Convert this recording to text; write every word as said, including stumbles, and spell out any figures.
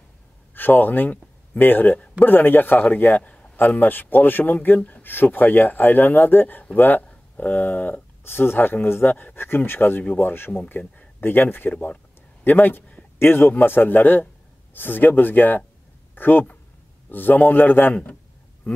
Shohning mehri birdaniga qahrga almashib qolishi mumkin, shubhaga aylanadi va e, siz haqingizda hukm chiqazib yuborishi mumkin degan fikr bor. Demak, Ezop masallari sizga bizga ko'p zamonlardan.